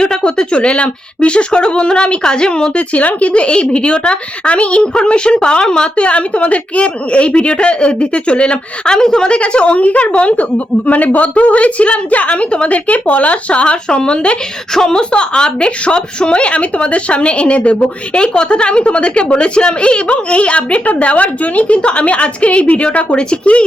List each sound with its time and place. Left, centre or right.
0.0 s a woman's voice: centre
2.7 s a woman's voice: left; by 5.9 s centre
6.0 s a woman's voice: left
14.7 s a woman's voice: centre
15.1 s a woman's voice: left